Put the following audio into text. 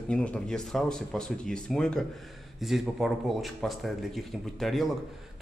Не нужно в гестхаусе, по сути, есть мойка. Здесь бы пару полочек поставить для каких-нибудь тарелок.